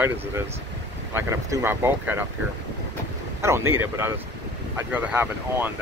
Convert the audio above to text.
As it is. I could have threw my bulkhead up here. I don't need it, but I'd rather have it on.